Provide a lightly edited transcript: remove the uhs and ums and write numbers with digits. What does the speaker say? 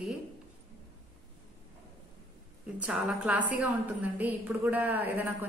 ఇది చాలా క్లాసీగా ఉంటుందండి. ఇప్పుడు కూడా ఏదైనా.